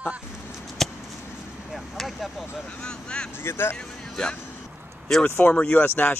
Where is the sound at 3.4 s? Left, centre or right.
Left.